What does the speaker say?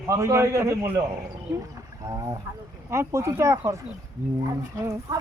হরিনাম করে। আর প্রচুর টাকা খরচ। হুম।